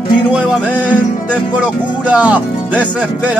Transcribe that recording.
Y nuevamente procura desesperar.